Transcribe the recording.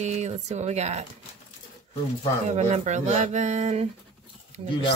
Let's see what we got. We have a number 11, number